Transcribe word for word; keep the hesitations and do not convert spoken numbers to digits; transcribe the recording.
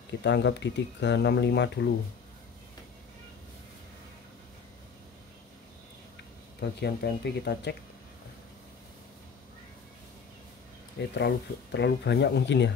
Kita anggap di tiga enam lima dulu. Bagian P N P kita cek. Eh, terlalu, terlalu banyak mungkin ya.